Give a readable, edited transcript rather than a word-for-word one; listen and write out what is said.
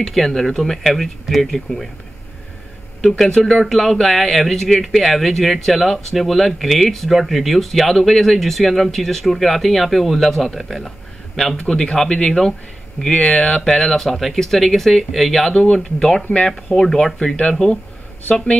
के अंदर है, तो मैं एवरेज ग्रेड लिखूंगा यहाँ पे। तो console.log आया average grade pay, average grade चला, उसने बोला grades dot reduce. याद होगा जैसे जिसके अंदर हम चीज़ें स्टोर कराते हैं, यहाँ पे वो लफ्ज़ आता है पहला, मैं आपको दिखा भी देखता हूँ, पहला लफ्ज़ आता है किस तरीके से। याद हो डॉट मैप हो, डॉट फिल्टर हो, सब में।